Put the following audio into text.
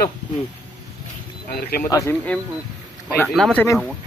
Ang reklamo Ah, si MM. Naman sa MM.